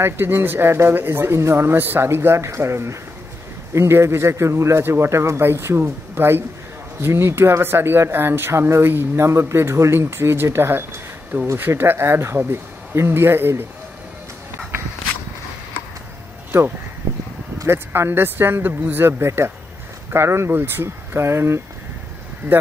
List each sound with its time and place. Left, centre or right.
0.0 s speech: right
17.6 s speech: right
19.0 s speech: right